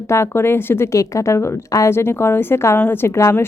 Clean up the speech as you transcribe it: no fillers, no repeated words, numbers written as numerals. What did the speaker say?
না করে শুধু কেক কাটার আয়োজনই করা হয়েছে, কারণ হচ্ছে গ্রামের।